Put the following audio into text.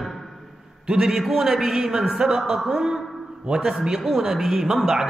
تدركون به من سبقكم وتسبقون به من بعدكم.